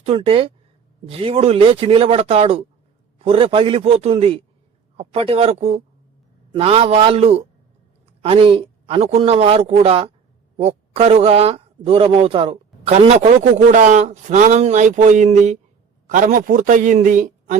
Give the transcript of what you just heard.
చూస్తుంటే జీవుడు లేచి నిలబడతాడు, పుర్రె పగిలిపోతుంది. అప్పటి వరకు నా వాళ్ళు అని అనుకున్న వారు కూడా ఒక్కరుగా దూరమవుతారు. కన్న కొడుకు కూడా స్నానం అయిపోయింది, కర్మ పూర్తయింది అని.